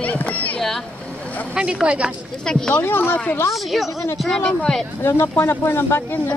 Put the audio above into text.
Yeah. Trying to be quiet, guys. Just like Don't leave them out too long because you're gonna kill them. There's no point of putting them back in there.